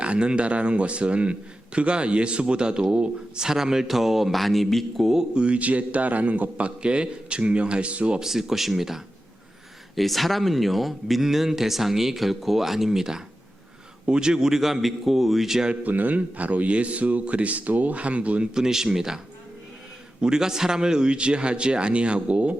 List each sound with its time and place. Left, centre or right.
0.0 s a man's voice: right; by 5.1 s centre
5.3 s a man's voice: right
5.5 s a man's voice: right
8.2 s a man's voice: centre
15.8 s a man's voice: right
18.5 s a man's voice: centre
20.2 s a man's voice: centre; by 22.5 s right